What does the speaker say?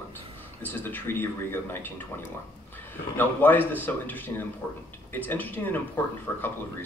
This is the Treaty of Riga of 1921. Now, why is this so interesting and important? It's interesting and important for a couple of reasons.